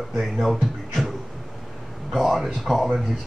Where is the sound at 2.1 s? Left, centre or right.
Centre.